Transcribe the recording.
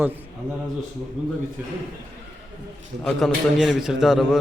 Allah razı olsun. Bak bunu da bitirdim. Hakan Usta'nın yeni bitirdiği araba.